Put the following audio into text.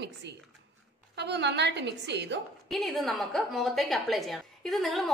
Mix ചെയ്യാം. അപ്പോൾ നന്നായിട്ട് മിക്സ് ചെയ്തു. ഇനി ഇത് നമുക്ക് മുഖത്തേക്ക് അപ്ലൈ ചെയ്യണം. ഇത് നിങ്ങൾ